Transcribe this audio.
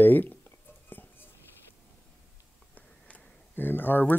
Date. And our